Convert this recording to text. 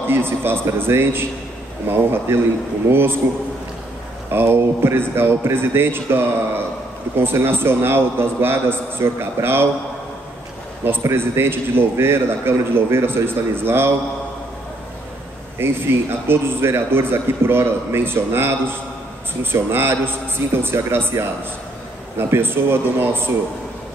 Aqui se faz presente, uma honra tê-lo conosco, ao presidente do Conselho Nacional das Guardas, senhor Cabral, nosso presidente de Louveira, da Câmara de Louveira, senhor Stanislau, enfim, a todos os vereadores aqui por hora mencionados, os funcionários, sintam-se agraciados. Na pessoa do nosso